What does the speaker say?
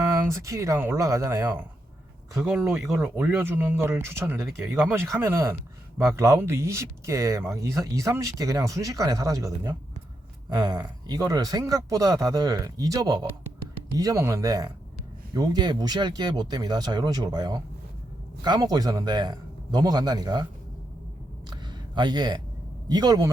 스킬이랑 올라가잖아요. 그걸로 이거를 올려주는 거를 추천을 드릴게요. 이거 한 번씩 하면은 막 라운드 20개, 막 20, 30개 그냥 순식간에 사라지거든요. 예, 이거를 생각보다 다들 잊어먹는데 요게 무시할 게 못 됩니다. 자, 이런 식으로 봐요. 까먹고 있었는데 넘어간다니까. 아, 이게 이걸 보면.